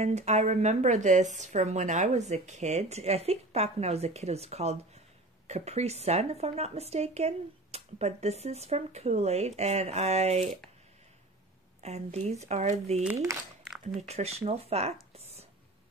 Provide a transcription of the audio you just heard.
And I remember this from when I was a kid. I think back when I was a kid, it was called Capri Sun, if I'm not mistaken. But this is from Kool-Aid, and these are the nutritional facts.